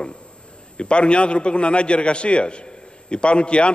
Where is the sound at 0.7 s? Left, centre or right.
Left.